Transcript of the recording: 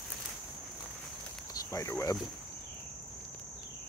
Spider web.